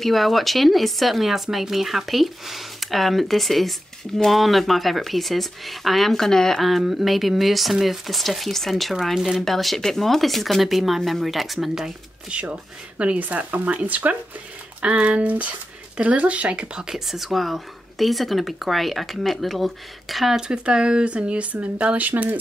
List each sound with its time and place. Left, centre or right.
0.0 s speech: centre
6.1 s speech: centre
6.8 s speech: centre
8.2 s speech: centre
9.0 s speech: centre
9.4 s speech: centre
12.3 s speech: right
13.8 s speech: right
14.9 s speech: right
16.9 s speech: centre
20.3 s speech: right
21.9 s speech: right